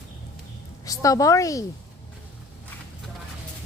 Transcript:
สตรอเบอรี่